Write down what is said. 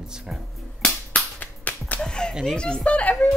Instagram. And you just thought everyone.